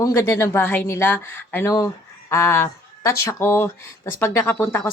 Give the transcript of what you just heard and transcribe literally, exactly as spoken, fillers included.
Ang ganda ng bahay nila. Ano, ah, touch ako. Tapos pag nakapunta ako.